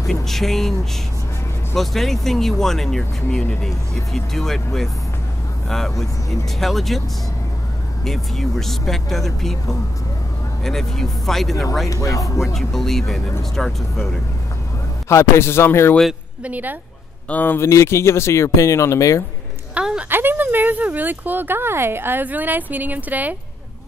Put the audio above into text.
You can change most anything you want in your community if you do it with intelligence, if you respect other people, and if you fight in the right way for what you believe in, and it starts with voting. Hi, Pacers. I'm here with Vanita. Vanita, can you give us your opinion on the mayor? I think the mayor's a really cool guy. It was really nice meeting him today.